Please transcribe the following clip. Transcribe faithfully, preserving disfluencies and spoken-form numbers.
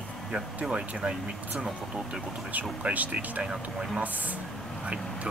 やってはいけないみっつのことということで紹介していきたいなと思います。はい、で